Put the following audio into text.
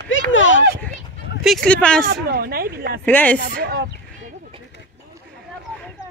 Pick slippers. Rest.